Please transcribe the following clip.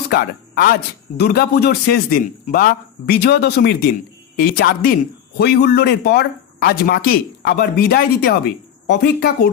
নমস্কার, আজ দুর্গাপুজোর শেষ দিন বা বিজয়া দশমীর দিন। এই 4 দিন হই হুল্লোড়ের পর আজ মাকে আবার বিদায় দিতে হবে। অপেক্ষা।